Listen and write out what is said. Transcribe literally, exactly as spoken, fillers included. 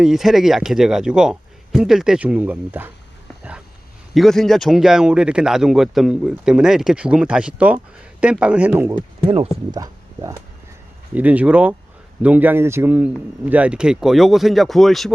이 세력이 약해져 가지고 힘들 때 죽는 겁니다. 자, 이것은 이제 종자용으로 이렇게 놔둔 것 때문에 이렇게 죽으면 다시 또 땜빵을 해놓은 거, 해놓습니다. 자, 이런 식으로 농장이 이제 지금 이제 이렇게 있고, 요것은 이제 구월 십오.